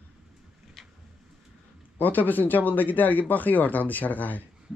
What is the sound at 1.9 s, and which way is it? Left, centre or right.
Speech, left.